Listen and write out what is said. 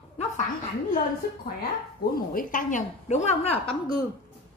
Nó phản ảnh lên sức khỏe của mỗi cá nhân, đúng không? Nó là tấm gương.